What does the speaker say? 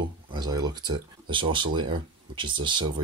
As I look at it, this oscillator, which is the silver